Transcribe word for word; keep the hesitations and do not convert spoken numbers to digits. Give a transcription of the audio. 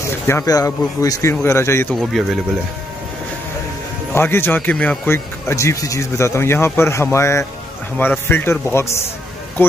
यहाँ पे आपको कोई स्क्रीन वगैरह चाहिए तो वो भी अवेलेबल है। आगे जाके मैं आपको एक अजीब सी चीज़ बताता हूँ। यहाँ पर हमारे हमारा फ़िल्टर बॉक्स। कोई।